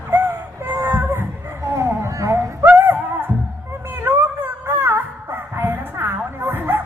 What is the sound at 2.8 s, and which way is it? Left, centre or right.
Music, right.